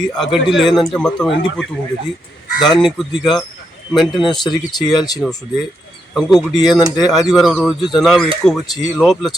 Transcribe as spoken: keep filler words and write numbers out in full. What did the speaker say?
ఆ గడ్డిలో ఏంటంటే మొత్తం ఎండిపోతూ ఉండేది. దాన్ని కొద్దిగా మెయింటెనెన్స్ సరిగ్గా చేయాల్సి వస్తుంది. ఇంకొకటి ఏంటంటే, ఆదివారం రోజు జనాభా ఎక్కువ వచ్చి లోపల.